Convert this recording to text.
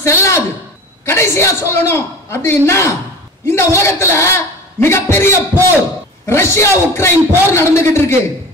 செல்லாது. கடைசியா சொல்லணும் அப்படின்னா, இந்த உலகத்துல மிகப்பெரிய போர் ரஷ்யா உக்ரைன் போர் நடந்துகிட்டு இருக்கு.